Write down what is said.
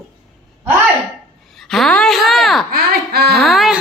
Hai. Hai ha. Hai ha. Hai.